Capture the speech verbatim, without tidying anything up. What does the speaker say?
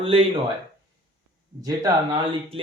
বললেই নয়, যেটা না লিখলে।